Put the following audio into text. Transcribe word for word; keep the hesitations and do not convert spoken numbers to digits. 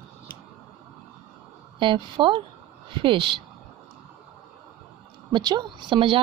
F for fish. बच्चों समझ आ।